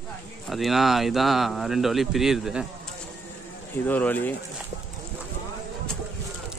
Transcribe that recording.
பார்த்தீங்கன்னா இதுதான் ரெண்டு வழி பிரியுது. இது ஒரு வழி.